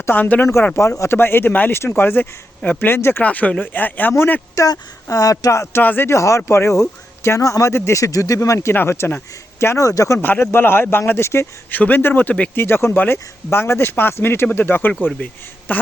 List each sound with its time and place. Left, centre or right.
0.0 s speech: left
0.8 s speech: left
3.2 s a man's voice: left
4.5 s speech: left
5.7 s a man's voice: left
6.1 s speech: left
8.7 s speech: left
9.8 s speech: left
10.2 s speech: left
11.7 s a man's voice: left